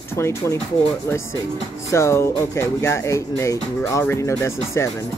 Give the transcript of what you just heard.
2024. Let's see. So, okay, we got 8 and 8. We already know that's a 7.